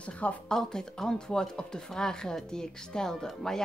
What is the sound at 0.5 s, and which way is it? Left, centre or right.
Speech, centre.